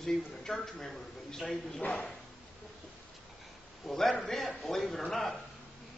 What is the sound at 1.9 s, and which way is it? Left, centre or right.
Speech, left.